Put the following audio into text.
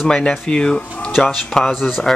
My nephew Josh Paz's.